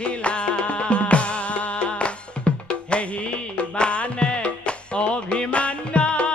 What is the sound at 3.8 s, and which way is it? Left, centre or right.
Music, left.